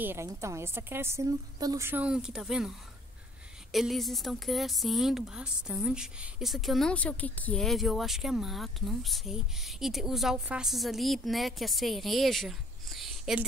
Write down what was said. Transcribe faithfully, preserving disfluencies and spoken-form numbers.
Então, essa tá crescendo pelo chão aqui, tá vendo? Eles estão crescendo bastante. Isso aqui eu não sei o que que é, viu? Eu acho que é mato, não sei. E os alfaces ali, né, que é cereja, eles